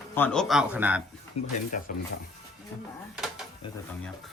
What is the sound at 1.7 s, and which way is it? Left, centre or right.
Speech, left.